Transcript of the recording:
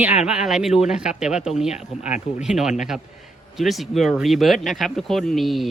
นี่อ่านว่าอะไรไม่รู้นะครับ แต่ว่าตรงนี้ผมอ่านถูกแน่นอนนะครับ Jurassic World Rebirth นะครับทุกคนนี่